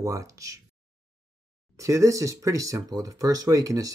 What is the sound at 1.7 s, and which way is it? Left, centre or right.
Speech, centre.